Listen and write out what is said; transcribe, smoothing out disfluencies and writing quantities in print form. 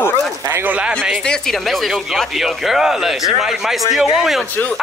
I ain't gonna lie, man. You can still see the message. Your girl, like, she might still want him.